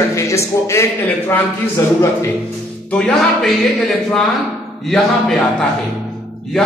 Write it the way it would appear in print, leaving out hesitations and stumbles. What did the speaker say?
है, इसको एक इलेक्ट्रॉन की जरूरत है। तो यहां पे ये इलेक्ट्रॉन यहां पे आता है।